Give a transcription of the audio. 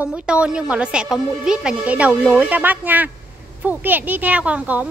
Mũi tôn nhưng mà nó sẽ có mũi vít và những cái đầu lối các bác nha. Phụ kiện đi theo còn có.